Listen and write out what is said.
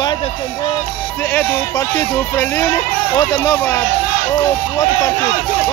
Vai defender se é do partido Frelimo ou da nova ou outro partido.